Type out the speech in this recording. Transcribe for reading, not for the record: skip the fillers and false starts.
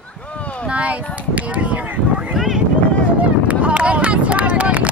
Nice, baby. Good hustle, Morgan.